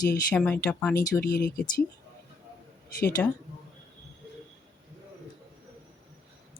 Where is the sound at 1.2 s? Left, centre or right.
Left.